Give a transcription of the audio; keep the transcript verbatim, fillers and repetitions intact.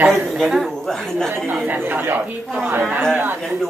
ยังอยู่ป่ะ ยังอยู่